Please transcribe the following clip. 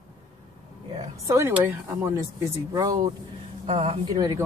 Yeah. So anyway, I'm on this busy road. I'm getting ready to go.